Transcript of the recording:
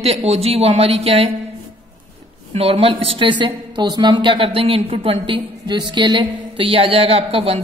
थे OG वो हमारी क्या है, नॉर्मल स्ट्रेस है, तो उसमें हम क्या कर देंगे इंटू 20 जो स्केल है, तो ये आ जाएगा आपका।